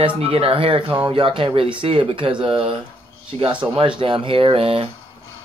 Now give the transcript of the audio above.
Destiny getting her hair combed. Y'all can't really see it because she got so much damn hair and.